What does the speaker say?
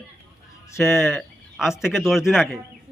সে আজ থেকে 10 দিন আগে।